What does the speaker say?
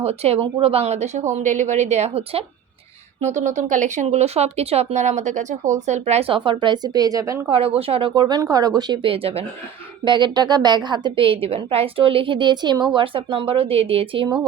হচ্ছে এবং পুরো বাংলাদেশে হোম ডেলিভারি দেওয়া হচ্ছে। নতুন নতুন কালেকশনগুলো সব কিছু আপনারা আমাদের কাছে wholesale price, offer প্রাইসে পেয়ে যাবেন। ঘরে বসে অর্ডার করবেন, ঘরে বসেই পেয়ে যাবেন। ব্যাগের টাকা ব্যাগ হাতে পেয়ে দিবেন। প্রাইসটাও লিখে দিয়েছি, ইমো হোয়াটসঅ্যাপ নাম্বারও দিয়ে দিয়েছি। ইমো।